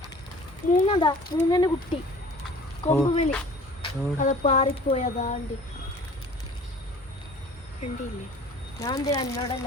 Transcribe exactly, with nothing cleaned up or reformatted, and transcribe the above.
മൂങ്ങതാ, മൂങ്ങന്റെ കുട്ടി കൊമ്പുമലി. അതാ പാറിപ്പോയി. അതാണ്ട് കണ്ടില്ലേ? ഞാൻ എന്തിനാ എന്നോടല്ല.